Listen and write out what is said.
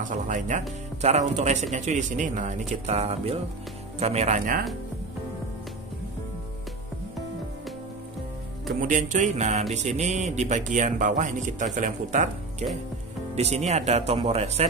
Masalah lainnya. Cara untuk resetnya cuy di sini. Nah, ini kita ambil kameranya. Kemudian cuy, nah di sini di bagian bawah ini kita kalian putar, oke. Di sini ada tombol reset.